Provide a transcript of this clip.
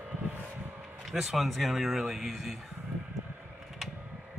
This one's gonna be really easy.